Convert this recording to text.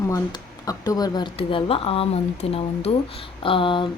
Month October ಬರ್ತಿದೆ ಅಲ್ವಾ, ಆ ಮಂತಿನ ಒಂದು.